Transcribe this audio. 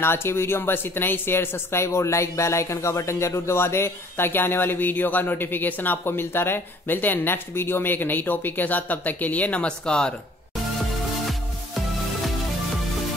आज के वीडियो में बस इतना ही। शेयर, सब्सक्राइब और like, bell icon का बटन जरूर दबा दे ताकि आने वाले वीडियो का नोटिफिकेशन आपको मिलता रहे। मिलते हैं नेक्स्ट वीडियो में एक नई टॉपिक के साथ, तब तक के लिए नमस्कार।